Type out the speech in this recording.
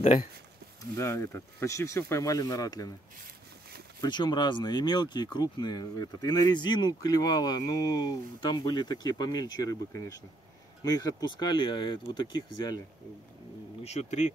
Да? Да, этот. Почти все поймали на ратлины. Причем разные, и мелкие, и крупные. Этот. И на резину клевало, ну, там были такие помельче рыбы, конечно. Мы их отпускали, а вот таких взяли. Еще три.